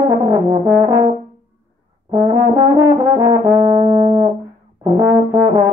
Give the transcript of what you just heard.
(no speech)